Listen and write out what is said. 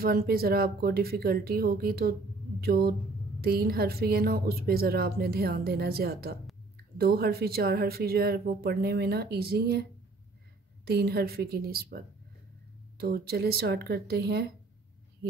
1 पे ज़रा आपको डिफ़िकल्टी होगी, तो जो 3 हरफी है ना उस पर ज़रा आपने ध्यान देना ज़्यादा। 2 हरफी 4 हरफी जो है वो पढ़ने में ना इजी है 3 हरफी की निस्बत। तो चलिए स्टार्ट करते हैं। ये।